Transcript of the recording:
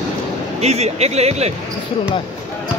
Easy, एक्लै एक्लै। सुरु।